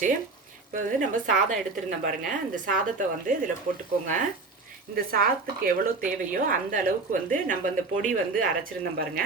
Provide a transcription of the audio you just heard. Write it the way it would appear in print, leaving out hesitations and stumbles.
இப்போ வந்து நம்ம சாதம் எடுத்திருந்தோம் பாருங்கள், அந்த சாதத்தை வந்து இதில் போட்டுக்கோங்க. இந்த சாதத்துக்கு எவ்வளோ தேவையோ அந்த அளவுக்கு வந்து நம்ம அந்த பொடி வந்து அரைச்சிருந்தோம் பாருங்கள்.